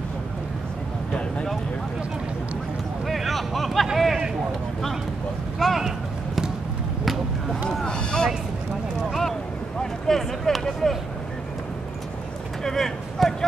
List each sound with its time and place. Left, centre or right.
3.1 s a sound: centre
5.6 s basketball bounce: centre
7.8 s speech: centre
9.8 s speech: centre
12.6 s speech: centre